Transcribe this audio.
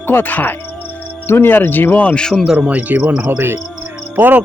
কথায় দুনিয়ার জীবন সুন্দরময় জীবন হবে। পর।